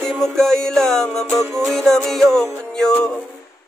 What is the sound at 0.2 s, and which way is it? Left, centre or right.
Music, centre.